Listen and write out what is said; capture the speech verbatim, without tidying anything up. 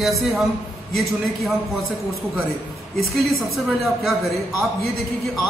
कैसे हम ये चुने कि हम कौन से कोर्स को करें। इसके लिए सबसे पहले आप क्या करें, आप ये देखें कि आप।